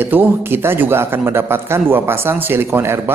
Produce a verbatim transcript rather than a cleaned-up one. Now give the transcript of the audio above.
Itu kita juga akan mendapatkan dua pasang silikon earbud.